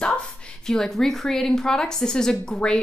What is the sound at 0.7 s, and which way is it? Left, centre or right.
A woman's voice, centre.